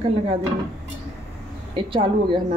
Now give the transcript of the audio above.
लगा देंगे। ये चालू हो गया।